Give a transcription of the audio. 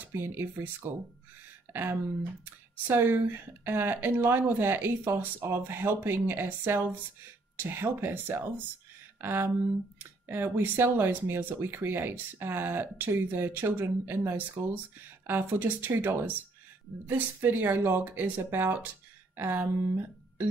To be in every school. So in line with our ethos of helping ourselves to help ourselves, we sell those meals that we create to the children in those schools for just $2. This video log is about